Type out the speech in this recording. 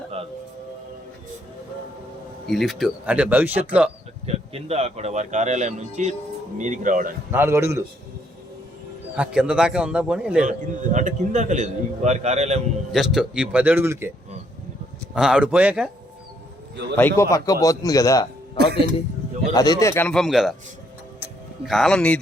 కాదు. ఈ లిఫ్ట్ అంటే భవిష్యత్తులో కింద అక్కడ వారి కార్యాలయం నుంచి మీదికి రావడానికి. 4 అడుగులు. ఆ కింద దాకా ఉందా పోనీ లేదా? కింద అంటే కింద దాకా లేదు, ఈ వారి కార్యాలయం. జస్ట్ ఈ 10 అడుగులకే. కిందికి. ఆవిడ పోయాక పైకో పక్కో పోతుంది కదా, తర్వాత ఏంటి? అదైతే కన్ఫర్మ్ కదా. కాలం నీది.